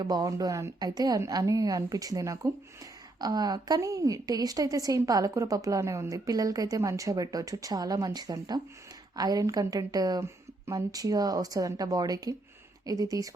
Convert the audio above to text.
బాగుండు అని అయితే అని అనిపించింది నాకు. కానీ టేస్ట్ అయితే సేమ్ పాలకూర పప్పులానే ఉంది. పిల్లలకైతే మంచిగా పెట్టవచ్చు, చాలా మంచిదంట. ఐరన్ కంటెంట్ మంచిగా వస్తుందంట బాడీకి. ఇది.